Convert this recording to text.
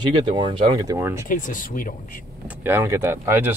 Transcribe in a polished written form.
You get the orange. I don't get the orange. It tastes a sweet orange. Yeah, I don't get that.